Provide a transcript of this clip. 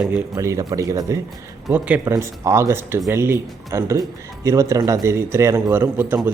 வெளியிடப்படுகிறது. Okay friends, August வெள்ளி அன்று 22ஆம் தேதி திரையரங்கு வரும் புத்தம்.